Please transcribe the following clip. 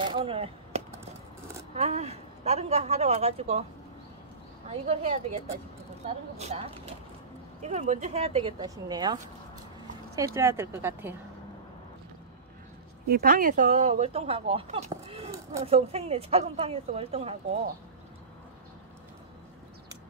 오늘 다른 거 하러 와가지고 이걸 해야 되겠다 싶어서 다른 거보다 이걸 먼저 해야 되겠다 싶네요. 해줘야 될 것 같아요. 이 방에서 월동하고 동생네 작은 방에서 월동하고.